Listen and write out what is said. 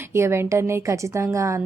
ఇక వెంటనే ఖచ్చితంగా.